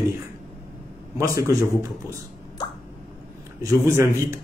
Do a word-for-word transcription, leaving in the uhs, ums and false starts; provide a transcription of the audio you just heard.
Moi, ce que je vous propose, je vous invite.